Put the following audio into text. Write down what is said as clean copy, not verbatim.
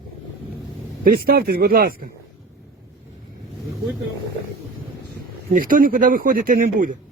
Представтесь, будь ласка. Виходьте, я вам покажу. Ніхто нікуди виходити не буде.